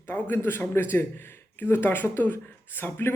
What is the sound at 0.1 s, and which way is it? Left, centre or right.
A man's voice, left.